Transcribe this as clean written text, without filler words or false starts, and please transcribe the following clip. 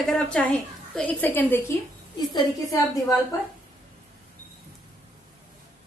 अगर आप चाहें तो एक सेकेंड देखिए, इस तरीके से आप दीवार पर।